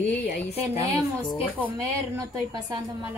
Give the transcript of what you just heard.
Sí, ahí tenemos que comer, no estoy pasando mala.